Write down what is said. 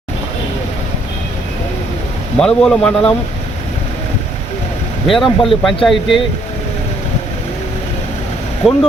మనుబోలు మండలం వీరంపల్లి పంచాయతీ కొండూరు.